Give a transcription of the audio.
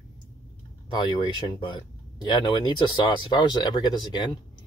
Valuation, but yeah, no, it needs a sauce. If I was to ever get this again,